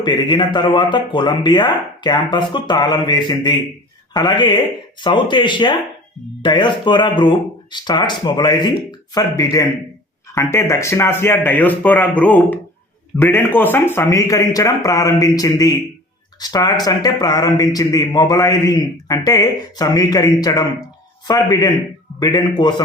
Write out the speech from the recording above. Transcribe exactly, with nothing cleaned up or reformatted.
పెరిగిన తర్వాత కొలంబియా క్యాంపస్కు తాళం వేసింది. అలాగే South Asia Diaspora Group starts mobilizing for Biden. అంటే దక్షిణాసియా డయోస్పోరా గ్రూప్ బిడెన్ కోసం సమీకరించడం ప్రారంభించింది. స్టార్ట్స్ అంటే ప్రారంభించింది, మొబలైజింగ్ అంటే సమీకరించడం, ఫర్ బిడెన్, బిడెన్ కోసం.